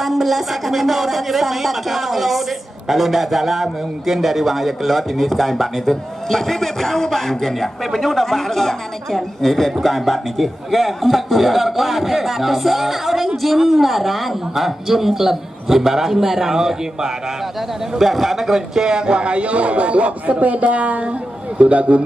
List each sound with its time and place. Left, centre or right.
0.0 s a man's voice: centre; by 22.0 s right